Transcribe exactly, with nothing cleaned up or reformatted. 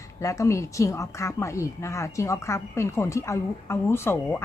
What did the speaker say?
แล้วก็มี King of Cup มาอีกนะคะ King of Cup เป็นคนที่อายุอาวุโส